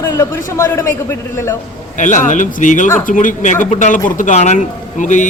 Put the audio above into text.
പുരുഷന്മാരോട് makeup ഇട്ടിട്ടില്ലല്ലോ. അല്ല, എന്നാലും സ്ത്രീകൾ കുറച്ചും കൂടി മേക്കപ്പ് ഇട്ടാളെ പുറത്ത് കാണാൻ നമുക്ക് ഈ.